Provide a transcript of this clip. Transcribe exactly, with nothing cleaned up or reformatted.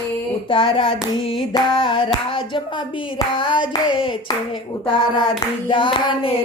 ઉતારા દીધા રાજમાં બિરાજે છે. ઉતારા દીધા ને.